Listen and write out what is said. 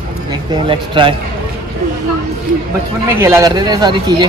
देखते हैं, let's try. बचपन में खेला करते थे सारी चीज़ें।